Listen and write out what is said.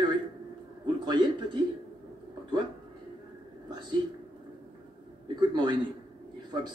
Oui. Vous le croyez, le petit? Pas toi? Bah si. Écoute, Morini, il faut